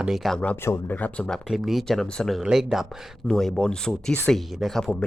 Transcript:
ในการรับชมนะครับสำหรับคลิปนี้จะนำเสนอเลขดับหน่วยบนสูตรที่ 4 นะครับผม.